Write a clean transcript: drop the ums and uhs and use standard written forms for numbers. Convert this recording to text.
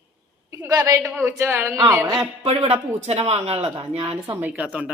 കൊറേയായിട്ട് പൂച്ച വേണമെന്നുണ്ടായിരുന്നു. എപ്പോഴും ഇവിടെ പൂച്ചനെ വാങ്ങാനുള്ളതാ, ഞാൻ സമ്മതിക്കാത്തോണ്ട്.